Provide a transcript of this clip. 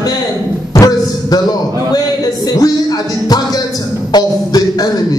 Amen. Praise the Lord. Louez le Seigneur. We are the target of the enemy.